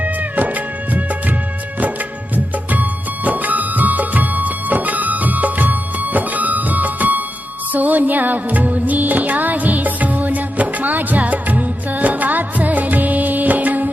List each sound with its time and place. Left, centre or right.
0.0 s music: right
2.3 s music: right